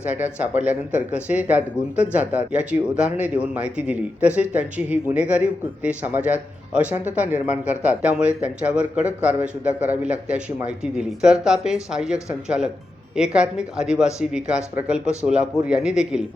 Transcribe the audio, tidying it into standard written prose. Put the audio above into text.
कचाट्यात सापडल्यानंतर कसे त्यात गुंतत जातात याची उदाहरणे देऊन माहिती दिली. तसेच त्यांची ही गुन्हेगारी कृत्ये समाजात अशांतता निर्माण करतात, त्यामुळे त्यांच्यावर कडक कारवाई सुद्धा करावी लागते अशी माहिती दिली. सरतापे, सहाय्यक संचालक, एकात्मिक आदिवासी विकास प्रकल्प, सोलापूर यांनी देखील.